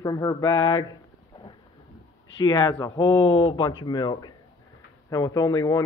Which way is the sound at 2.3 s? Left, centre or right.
Centre.